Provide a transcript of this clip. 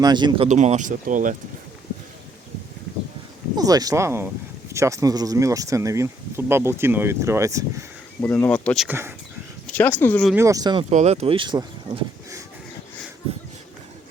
Одна жінка думала, що це туалет. Ну, зайшла, ну, вчасно зрозуміла, що це не він. Тут Bubble Tea нове відкривається. Буде нова точка. Вчасно зрозуміла, що це не туалет, вийшла. Але